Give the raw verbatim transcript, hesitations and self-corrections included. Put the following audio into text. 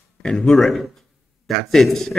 And hooray, that's it.